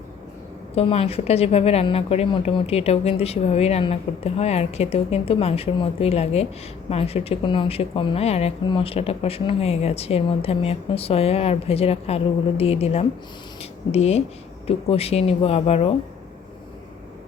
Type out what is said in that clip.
তো মাংসটা যেভাবে রান্না করে মোটামুটি এটাও কিন্তু সেভাবেই রান্না করতে হয়, আর খেতেও কিন্তু মাংসের মতোই লাগে, মাংসের চেয়ে কোনো অংশে কম নয়। আর এখন মশলাটা কষানো হয়ে গেছে, এর মধ্যে আমি এখন সয়া আর ভেজে রাখা আলুগুলো দিয়ে দিলাম, দিয়ে একটু কষিয়ে নিব আবারও।